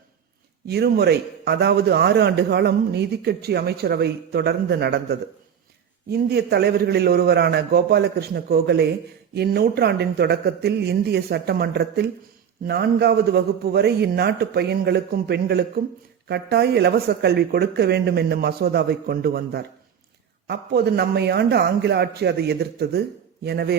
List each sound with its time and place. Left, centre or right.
0.7 s a man's voice: right